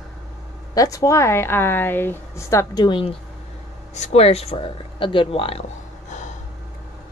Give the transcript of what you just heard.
That's why I stopped doing squares for a good while.